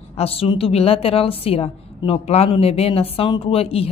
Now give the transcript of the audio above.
Asuntu bilaterál sira no planu ne'ebé nasaun rua iha.